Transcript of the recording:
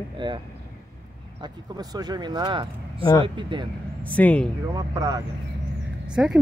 É. Aqui começou a germinar só epidendro. Sim. Virou uma praga. Será que